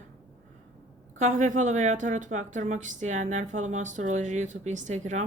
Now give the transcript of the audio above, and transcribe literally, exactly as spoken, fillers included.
Kahve falı veya tarot baktırmak isteyenler Falım Astroloji YouTube, Instagram.